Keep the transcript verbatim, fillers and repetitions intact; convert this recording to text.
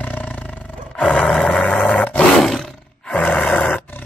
(no speech)